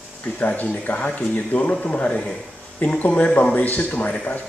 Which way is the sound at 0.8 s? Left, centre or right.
Left.